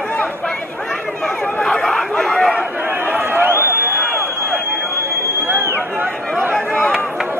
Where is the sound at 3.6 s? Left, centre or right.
Right.